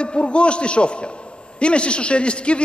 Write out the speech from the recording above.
Υπουργός στη Σόφια. Είμαι στη σοσιαλιστική.